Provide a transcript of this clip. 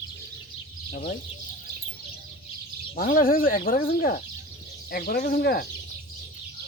হ্যাঁ ভাই, বাংলাদেশে একবার গেছেন গা? একবার গেছেন গা?